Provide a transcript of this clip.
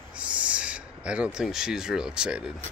I don't think she's real excited.